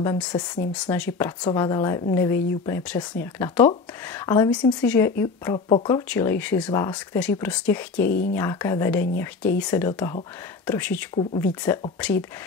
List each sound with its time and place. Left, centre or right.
0.0 s speech: centre
8.1 s speech: left
8.4 s speech: centre